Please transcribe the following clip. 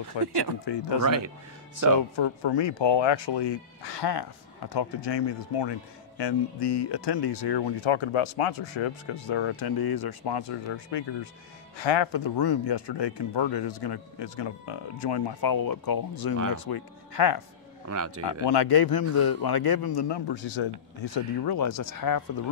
Looks like chicken feed, doesn't it? So for me, Paul, actually half. I talked to Jamie this morning, and the attendees here, when you're talking about sponsorships, because they're attendees, they're sponsors, they're speakers, half of the room yesterday converted is gonna join my follow-up call on Zoom next week. Half. I'm gonna outdo you then. When I gave him the numbers, he said, "Do you realize that's half of the room?"